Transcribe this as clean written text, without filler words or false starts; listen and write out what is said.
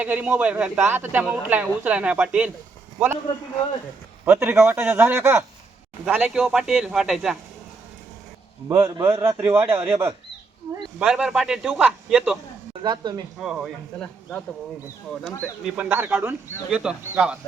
घरी मोबाईल राहिलता तर त्यामुळे उचलाय नाही पाटील, बोला. पत्रिका वाटायच्या झाल्या का? झाल्या की हो पाटील वाटायचा. बर बर, रात्री वाड्यावर ये बघ. बर बर पाटील, ठेवू का? येतो, जातो मी. हो हो, या. चला, जातो मग मी पण. हो, जमतंय. मी पण धार काढून येतो गावात.